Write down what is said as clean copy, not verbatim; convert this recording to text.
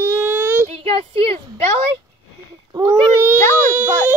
Did you guys see his belly? Look at his belly button.